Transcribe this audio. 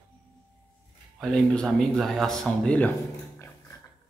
Olha aí, meus amigos, a reação dele, ó.